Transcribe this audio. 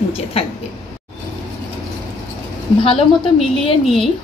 মুচমুচে থাকবে। ভালো মতো মিলিয়ে নিয়েই।